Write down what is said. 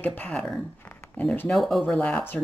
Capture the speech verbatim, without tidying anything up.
A pattern, and there's no overlaps or